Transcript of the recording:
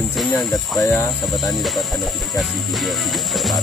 Loncengnya agar supaya sahabat tani dapatkan notifikasi video-video terbaru.